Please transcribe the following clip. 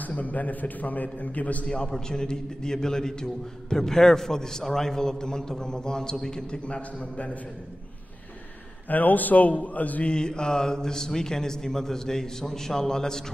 Maximum benefit from it and give us the opportunity, the ability to prepare for this arrival of the month of Ramadan so we can take maximum benefit. And also, as we this weekend is the Mother's Day, so inshallah let's try.